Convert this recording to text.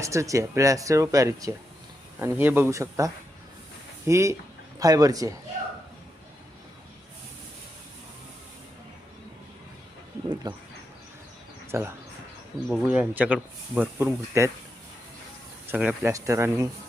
प्लॅस्टरची आहे, plaster of पॅरिसची आहे. आणि हे बघू शकता, ही फायबरची आहे. बघितलं? चला बघूया, यांच्याकडे भरपूर मूर्त्या आहेत सगळ्या प्लॅस्टर आणि.